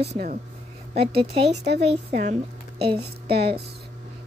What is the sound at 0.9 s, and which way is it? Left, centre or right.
A woman's voice, right.